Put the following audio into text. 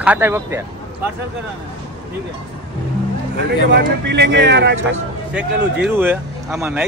ખાતા વખતે. પાર્સલ કરાના, ઠીક હે. बाद में पी लेंगे यार आज। શેકેલું જીરું હે આમાં.